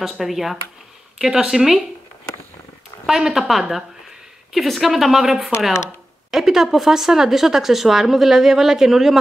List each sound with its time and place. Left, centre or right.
0.0 s speech: centre
3.1 s speech: centre